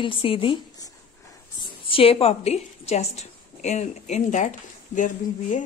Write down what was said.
We'll see the shape of the chest. In that there will be a